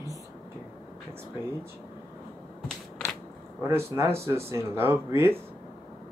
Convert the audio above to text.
Okay, next page. What is Narcissus in love with?